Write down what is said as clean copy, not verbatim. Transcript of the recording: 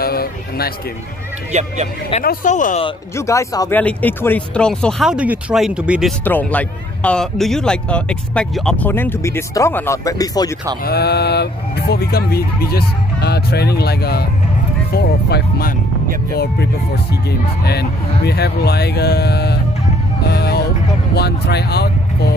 A nice game. Yep. And also, you guys are very equally strong. So how do you train to be this strong? Like, do you like expect your opponent to be this strong or not before you come? Before we come, we just training like 4 or 5 months for prepare for SEA Games, and we have like one tryout.